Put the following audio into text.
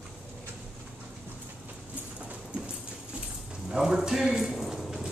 Number two.